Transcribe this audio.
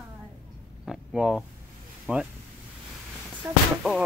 Well, what?